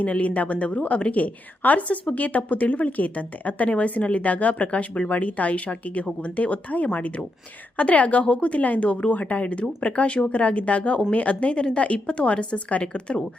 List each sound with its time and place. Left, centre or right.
0.0 s speech: left